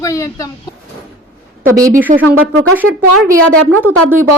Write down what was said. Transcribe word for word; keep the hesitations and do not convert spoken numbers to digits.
তবে এই বিষয়ে সংবাদ প্রকাশের পর রিয়া দেবনাথ ও তার দুই।